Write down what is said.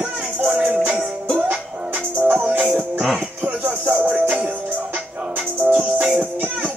2 4 in the diesel. I don't need her. Pull a drop top with an eater. Two-seater.